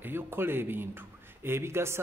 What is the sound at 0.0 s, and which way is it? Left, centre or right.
A man's voice, right.